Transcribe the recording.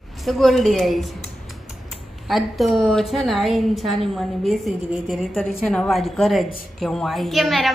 તો ગોલ્ડી આવી છે. આજ તો છે ને આઈને છાની માની બેસી જ ગઈ હતી, રીતરી છે ને અવાજ કરે જ કે હું આવી. કેમેરા.